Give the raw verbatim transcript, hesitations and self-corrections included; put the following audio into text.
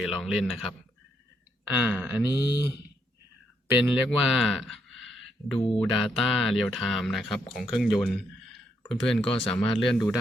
ลองเล่นนะครับ อ่า อันนี้ เป็นเรียกว่า ดู Data Real Time นะครับของเครื่องยนต์ เพื่อนๆก็สามารถเลื่อนดูได้